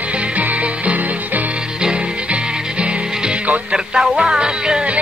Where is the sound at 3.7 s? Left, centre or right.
Centre.